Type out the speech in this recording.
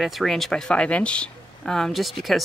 A 3-inch by 5-inch, just because.